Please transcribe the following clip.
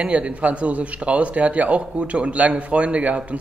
Ja den Franz Josef Strauß, der hat ja auch gute und lange Freunde gehabt. Und